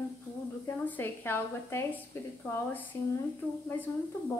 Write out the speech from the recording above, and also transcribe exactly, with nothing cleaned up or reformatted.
Tudo, que eu não sei, que é algo até espiritual, assim, muito, mas muito bom.